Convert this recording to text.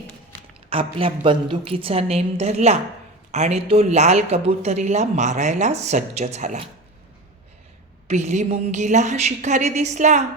आपल्या बंदुकीचा नेम धरला आणि तो लाल कबुतरीला मारायला सज्ज झाला. पिली मुंगीला हा शिकारी दिसला.